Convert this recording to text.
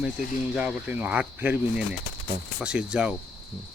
તે દી હું જાઉં એટલે એનો હાથ ફેરવીને એને પછી જ જાઉં.